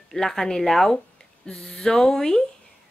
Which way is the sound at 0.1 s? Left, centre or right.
Centre.